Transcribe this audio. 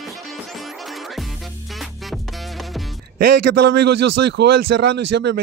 Hey, ¿qué tal amigos? Yo soy Joel Serrano y sean bienvenidos.